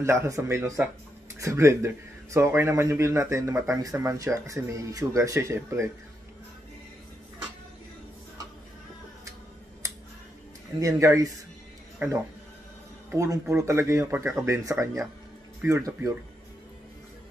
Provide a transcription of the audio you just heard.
Lasa sa melon sa blender. So okay naman yung melon natin, matamis naman siya kasi may sugar siya syempre. And then guys, ano, purong-puro talaga yung pagkakablend sa kanya. Pure na pure.